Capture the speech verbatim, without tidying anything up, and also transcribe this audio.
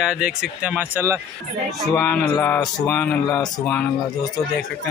देख सकते हैं माशाल्लाह, सुभान अल्लाह सुभान अल्लाह सुभान अल्लाह। दोस्तों देख सकते हैं।